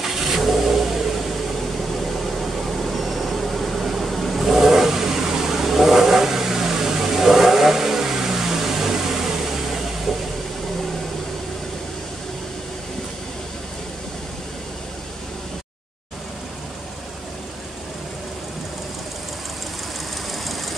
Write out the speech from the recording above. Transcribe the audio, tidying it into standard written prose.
(no speech)